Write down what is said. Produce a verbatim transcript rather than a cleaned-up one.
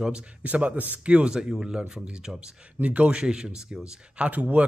Jobs, it's about the skills that you will learn from these jobs. Negotiation skills, how to work.